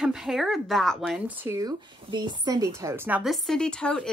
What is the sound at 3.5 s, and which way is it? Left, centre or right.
Speech, left.